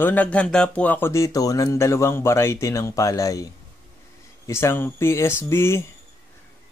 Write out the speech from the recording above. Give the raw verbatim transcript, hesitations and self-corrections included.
So naghanda po ako dito ng dalawang variety ng palay. Isang P S B.